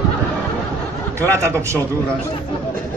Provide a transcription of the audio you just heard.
Klata do przodu, raz.